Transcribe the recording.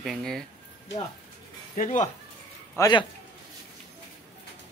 पियेंगे। आजा।